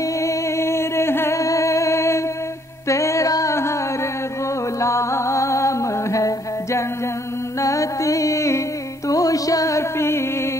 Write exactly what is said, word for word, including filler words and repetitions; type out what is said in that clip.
है, तेरा हर गुलाम है जन्नती, तू शफी।